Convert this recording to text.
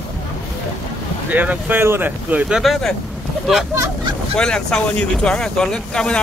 Thì em đang phê luôn này, cười toét toét này. Toàn quay lại đằng sau nhìn thấy choáng này, toàn các camera.